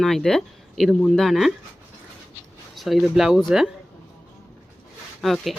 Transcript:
இது முந்தான. ஸோ இது ப்ளவுஸு. ஓகே.